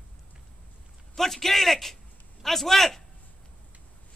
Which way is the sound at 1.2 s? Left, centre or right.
Centre.